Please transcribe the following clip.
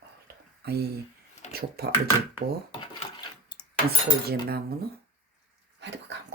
Oldu. Ay çok patlayacak bu. Nasıl koyacağım ben bunu? Hadi bakalım.